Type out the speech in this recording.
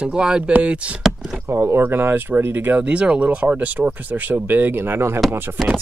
And glide baits, all organized, ready to go. These are a little hard to store because they're so big, and I don't have a bunch of fancy